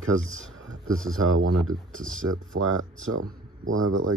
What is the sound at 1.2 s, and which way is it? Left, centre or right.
Speech, right.